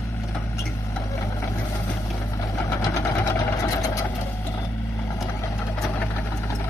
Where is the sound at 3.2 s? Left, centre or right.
Left.